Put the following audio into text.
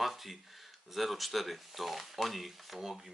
Mati 04, to ôni pōmogli.